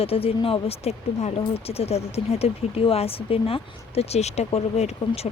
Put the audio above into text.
যতদিন না অবস্থা একটু ভালো হচ্ছে তো ততদিন হয়তো ভিডিও আসবে না। তো চেষ্টা করবো এরকম ছোট।